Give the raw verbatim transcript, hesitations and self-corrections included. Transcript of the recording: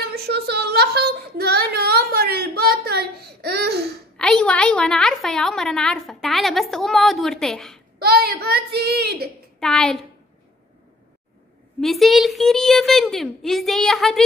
مش هصلحه، ده أنا عمر البطل. آه. أيوه أيوه أنا عارفه يا عمر، أنا عارفه. تعالى بس قوم اقعد وارتاح. طيب هاتي إيدك. تعالى. مساء الخير يا فندم، إزاي حضرتك؟